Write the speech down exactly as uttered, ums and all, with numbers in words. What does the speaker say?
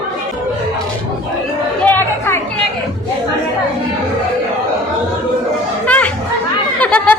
কে আগে খায়, কে আগে?